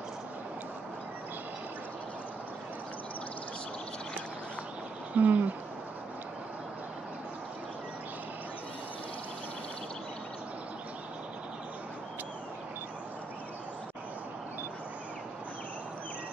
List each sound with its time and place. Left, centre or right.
5.1 s speech: right